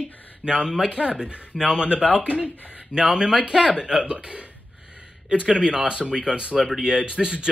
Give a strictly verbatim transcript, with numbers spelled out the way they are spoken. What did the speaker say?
Now I'm in my cabin. Now I'm on the balcony. Now I'm in my cabin. Uh, look, it's gonna be an awesome week on Celebrity Edge. This is just